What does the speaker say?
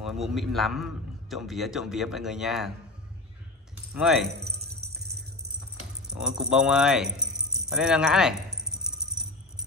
Ôi, mũm mĩm lắm, trộm vía mọi người nha. Ơi. Ôi, cục bông ơi. Ở đây là ngã này.